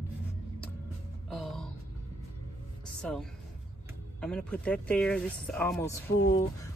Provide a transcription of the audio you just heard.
Oh, so I'm gonna put that there. This is almost full.